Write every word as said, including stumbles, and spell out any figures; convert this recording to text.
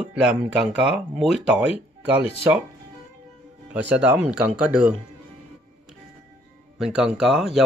Là mình cần có muối tỏi, garlic salt. Rồi sau đó mình cần có đường. Mình cần có dầu.